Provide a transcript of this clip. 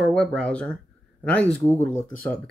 Our web browser, and I use Google to look this up.